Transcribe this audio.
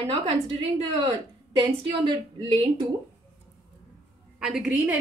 And now considering the density on the lane 2 and the green